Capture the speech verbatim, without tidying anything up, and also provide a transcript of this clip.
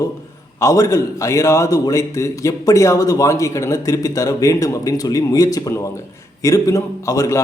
அவர்கள் அயராது உழைத்து எப்படியாவது வாங்கிய கடனை திருப்பி தர வேண்டும் அப்படின்னு சொல்லி முயற்சி பண்ணுவாங்க. இருப்பினும் அவர்களால்.